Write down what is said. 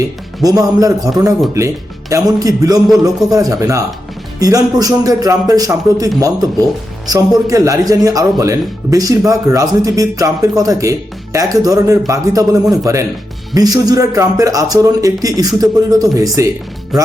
বোমা হামলার ঘটনা ঘটলে এমনকি বিলম্ব লক্ষ্য করা যাবে না। ইরান প্রসঙ্গে ট্রাম্পের সাম্প্রতিক মন্তব্য সম্পর্কে লারিজানি আরও বলেন, বেশিরভাগ রাজনীতিবিদ ট্রাম্পের কথাকে এক ধরনের বাগিতা বলে মনে করেন। বিশ্বজুড়ে ট্রাম্পের আচরণ একটি ইস্যুতে পরিণত হয়েছে।